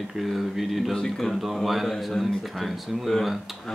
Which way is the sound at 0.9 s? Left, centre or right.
Centre.